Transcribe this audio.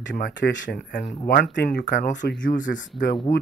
demarcation. And one thing you can also use is the wood.